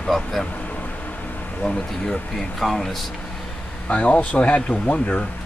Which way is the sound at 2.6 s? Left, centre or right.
Centre.